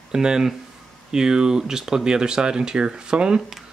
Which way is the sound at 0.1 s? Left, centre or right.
Centre.